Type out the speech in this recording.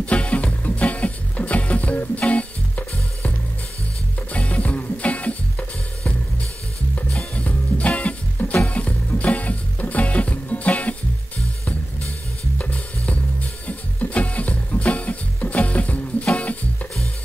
(no speech)